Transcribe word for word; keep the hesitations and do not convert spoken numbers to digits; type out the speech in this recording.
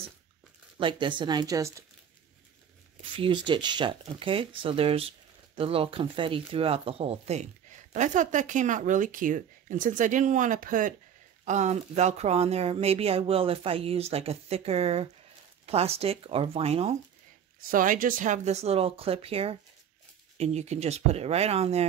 Like this, and I just fused it shut, okay? So there's the little confetti throughout the whole thing. But I thought that came out really cute. And since I didn't want to put um, Velcro on there, maybe I will if I use like a thicker plastic or vinyl. So I just have this little clip here, and you can just put it right on there.